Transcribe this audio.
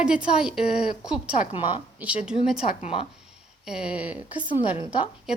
Detay kulp takma, işte düğme takma kısımlarını da ya